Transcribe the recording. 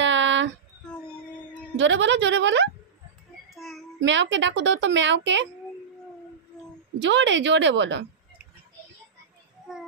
জোরে বলো, জোরে বলো। ম্যাওকে ডাকো দাও তো, ম্যাওকে। জোরে জোরে বলো।